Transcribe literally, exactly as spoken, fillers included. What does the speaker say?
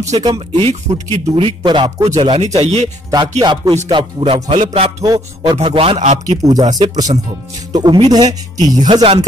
से कम एक फुट की दूरी पर आपको जलानी चाहिए ताकि आपको इसका पूरा फल प्राप्त हो और भगवान आपकी पूजा से प्रसन्न हो। तो उम्मीद है कि यह जानकारी।